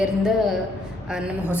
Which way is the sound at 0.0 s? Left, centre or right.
Centre.